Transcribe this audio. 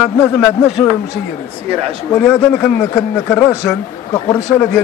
ما عندناش مسيرين، ولهذا أنا كنراسل كنقول الرسالة ديالي.